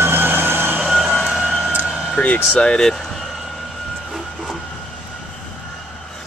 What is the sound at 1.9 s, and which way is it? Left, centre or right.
Vehicle, centre.